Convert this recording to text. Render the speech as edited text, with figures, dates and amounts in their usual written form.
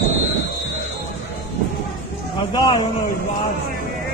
Ma daj ono izbaci.